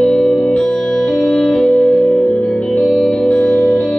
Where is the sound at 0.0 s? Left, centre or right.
Centre.